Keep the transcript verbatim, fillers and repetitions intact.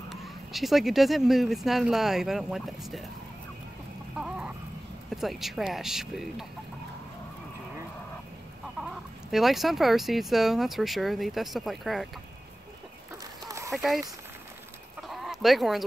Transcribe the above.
She's like, it doesn't move. It's not alive. I don't want that stuff. It's like trash food. They like sunflower seeds, though. That's for sure. They eat that stuff like crack. Hi, guys. Leghorns.